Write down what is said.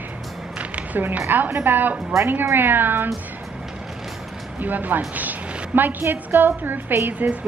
So when you're out and about, running around, you have lunch. My kids go through phases.